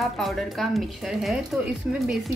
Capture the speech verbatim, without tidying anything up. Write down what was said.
Powder का mixture है। तो इसमें बेसिक।